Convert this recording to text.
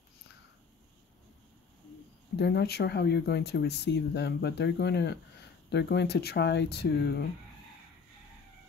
They're not sure how you're going to receive them, but they're going to try to.